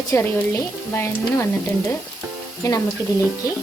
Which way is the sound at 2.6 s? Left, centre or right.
Left.